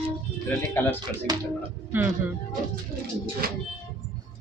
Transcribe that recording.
ಇದರಲ್ಲಿ ಕಲರ್ಸ್ಗಳು ಸಿಗುತ್ತೆ ಮೇಡಮ್. ಹ್ಞೂ ಹ್ಞೂ.